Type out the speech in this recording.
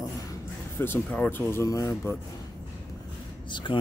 Fit some power tools in there, but it's kind